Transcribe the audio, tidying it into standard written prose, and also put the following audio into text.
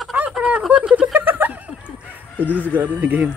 Ay, kurakot. Pwede na siguro. Game.